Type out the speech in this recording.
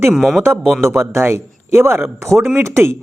মমতা বন্দ্যোপাধ্যায়। এবার ভোট মিটতেই।